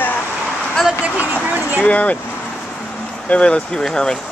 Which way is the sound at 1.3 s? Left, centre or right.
Right.